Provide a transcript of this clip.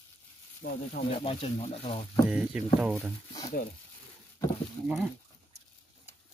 បោចេញមកដាក់ក្រ ទេជិះម៉ូតូទៅ ទៅ។